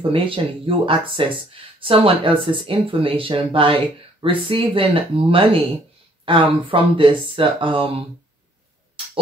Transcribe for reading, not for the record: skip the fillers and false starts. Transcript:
Information, you access someone else's information by receiving money from this.